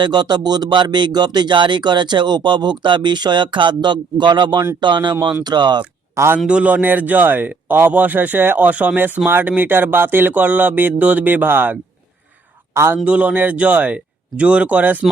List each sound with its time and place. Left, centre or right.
0.0 s speech: right
6.2 s a man's voice: right
6.5 s speech: centre; by 13.0 s right
13.1 s speech: centre